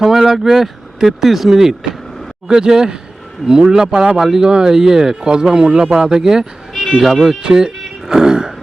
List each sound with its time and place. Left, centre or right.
0.0 s speech: centre
4.4 s speech: centre